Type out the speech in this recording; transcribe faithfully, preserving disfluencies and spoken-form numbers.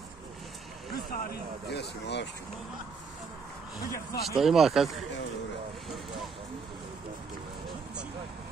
Jesi mašću. Šta ima, kako? Evo dobro.